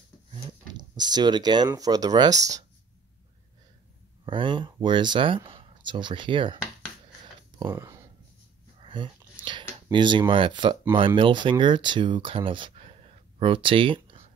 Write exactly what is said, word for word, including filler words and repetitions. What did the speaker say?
Right. Let's do it again for the rest. Right, where is that? It's over here. Boom. Right. I'm using my th my middle finger to kind of rotate.